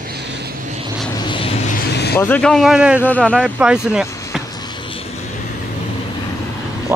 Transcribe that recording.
我是公开列车长，来110年。